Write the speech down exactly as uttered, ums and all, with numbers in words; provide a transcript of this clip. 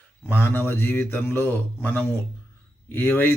మానవ జీవితంలో మనము ఏవైతే.